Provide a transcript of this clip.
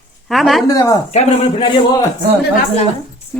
ஆமா. ஒண்ணுதான் வா. கேமராமேன் பின்னாடியே போ.